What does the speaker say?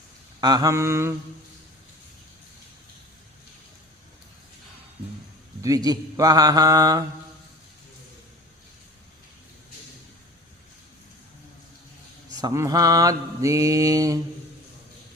అహం ద్విజిహ్వః సంహాద్ది.